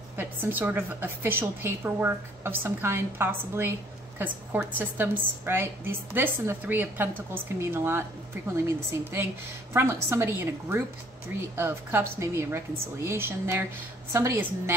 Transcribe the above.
But some sort of official paperwork of some kind, possibly, because court systems, right? This and the Three of Pentacles can mean a lot, frequently mean the same thing. From somebody in a group, Three of Cups, maybe a reconciliation there. Somebody is mad.